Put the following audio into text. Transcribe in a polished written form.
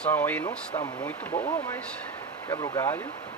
Aí não está muito boa, mas quebra o galho.